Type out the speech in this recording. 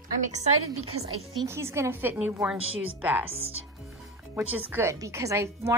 I'm excited because I think he's gonna fit newborn shoes best, which is good because I